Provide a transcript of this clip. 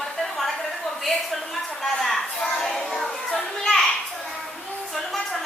ஒருத்தர் வளர்க்குறதுக்கு ஒரு பேர் சொல்லுமா சொல்லாதா? சொல்லும்ல? சொல்லுமா?